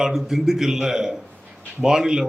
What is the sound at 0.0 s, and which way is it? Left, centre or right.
A man's voice, centre.